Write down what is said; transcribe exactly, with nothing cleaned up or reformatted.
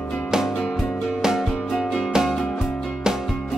(no speech)